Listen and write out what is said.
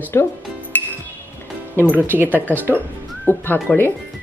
ಅಷ್ಟು ನಿಮ್ಮ ರುಚಿಗೆ ತಕ್ಕಷ್ಟು ಉಪ್ಪು ಹಾಕ್ಕೊಳ್ಳಿ.